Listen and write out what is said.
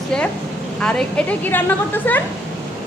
আর এটা কি রান্না করতেছেন?